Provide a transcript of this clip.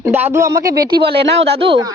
দাদু আমাকে বেটি বলে, নাও দাদু।